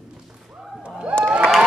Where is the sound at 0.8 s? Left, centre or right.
Right.